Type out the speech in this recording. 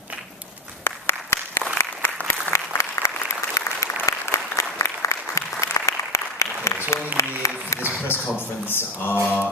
Okay, joining me for this press conference are